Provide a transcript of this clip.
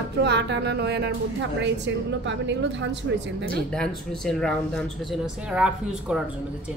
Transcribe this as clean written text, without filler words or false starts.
মাত্র 8 আনা 9 আনার মধ্যে আপনারা এই চেনগুলো পাবেন। এগুলো ধানছড়ি চেন, তাই না? জি, ধানছড়ি চেন, রাউন্ড ধানছড়ি চেন আছে, রাফ ইউজ করার জন্য যে চেন।